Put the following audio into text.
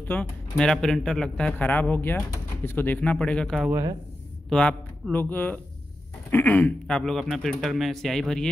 दोस्तों मेरा प्रिंटर लगता है ख़राब हो गया, इसको देखना पड़ेगा क्या हुआ है। तो आप लोग अपना प्रिंटर में स्याही भरिए।